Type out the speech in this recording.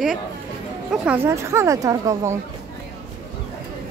Pokazać halę targową.